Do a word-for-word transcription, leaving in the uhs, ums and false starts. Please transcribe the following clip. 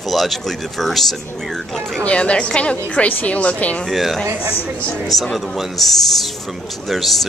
Morphologically diverse and weird looking. Yeah, they're kind of crazy looking. Yeah. Some of the ones from there's.